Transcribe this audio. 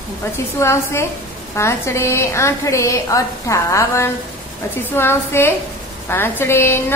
પછી શું આવશે? પાંચડે આઠડે 58. પછી શું આવશે? પાંચડે.